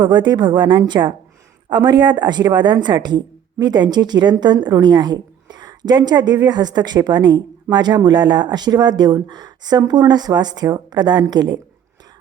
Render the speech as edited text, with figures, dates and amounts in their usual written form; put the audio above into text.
भगवती भगवानांच्या अमर्याद आशीर्वादांसाठी मी त्यांचे चिरंतन ऋणी आहे, ज्यांच्या दिव्य हस्तक्षेपाने माझ्या मुलाला आशीर्वाद देऊन संपूर्ण स्वास्थ्य प्रदान केले.